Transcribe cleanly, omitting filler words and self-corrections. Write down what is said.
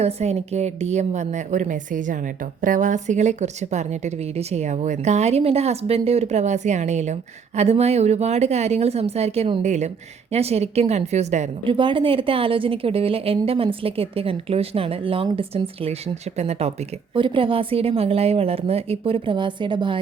ദിവസം എനിക്ക് DM വന്ന ഒരു മെസ്സേജാണ് കേട്ടോ, പ്രവാസികളെ കുറിച്ച് പറഞ്ഞിട്ടൊരു വീഡിയോ ചെയ്യാവോ എന്ന്. കാര്യം എന്റെ ഹസ്ബൻഡ് ഒരു പ്രവാസിയാണേലും അതുമായി ഒരുപാട് കാര്യങ്ങൾ സംസാരിക്കാനുണ്ടെങ്കിലും ഞാൻ ശരിക്കും കൺഫ്യൂസ്ഡ് ആയിരുന്നു. ഒരുപാട് നേരത്തെ ആലോചനയ്ക്കൊടുവിൽ എന്റെ മനസ്സിലേക്ക് എത്തിയ കൺക്ലൂഷനാണ് long distance relationship എന്ന ടോപ്പിക്ക്. ഒരു പ്രവാസിയുടെ മകളായി വളർന്ന് ഇപ്പോൾ ഒരു പ്രവാസിയുടെ ഭാര്യ.